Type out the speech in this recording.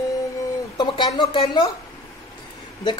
ତମ କାନ, କାନ ଦେଖ।